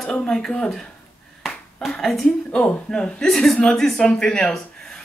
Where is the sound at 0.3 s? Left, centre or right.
Centre.